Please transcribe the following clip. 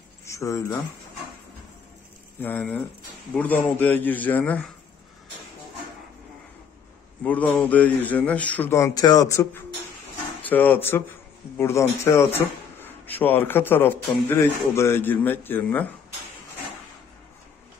Şöyle. Yani buradan odaya gireceğine şuradan T atıp buradan T atıp şu arka taraftan direkt odaya girmek yerine.